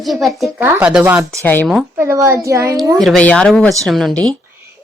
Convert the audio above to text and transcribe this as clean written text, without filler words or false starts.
పత్రిక 10వ అధ్యాయము 10వ అధ్యాయము 26వ వచనం నుండి.